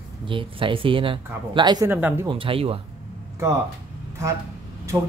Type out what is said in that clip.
เยสาย AC นะ ครับผม แล้วไอ้เส้นดำๆที่ผมใช้อยู่อะ ก็ถ้าโชค